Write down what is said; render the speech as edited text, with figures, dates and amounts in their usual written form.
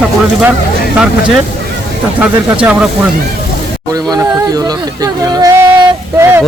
করে দিবার তাদের কাছে আমরা করে দেব। পরিমাণে ক্ষতি হলো, কেটে কি হলো?